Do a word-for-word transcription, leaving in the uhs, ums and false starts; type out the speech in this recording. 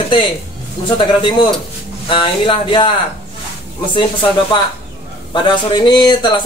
T, Nusa Tenggara Timur. Nah, inilah dia mesin pesan Bapak. Pada sore ini telah.